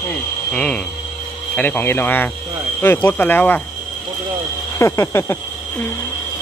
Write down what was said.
นี่ อันนี้ของ NR ใช่ เอ้ยโคตรซะแล้วว่ะ โคตรเลย